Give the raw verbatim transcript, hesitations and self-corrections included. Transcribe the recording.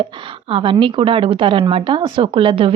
అవన్నీ కూడా అడుగుతారనమాట. సో కుల.